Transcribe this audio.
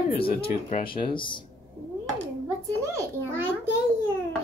Here's the toothbrushes. What's in it, Anna? Right there.